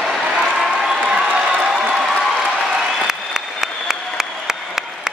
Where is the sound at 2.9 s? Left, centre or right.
Centre.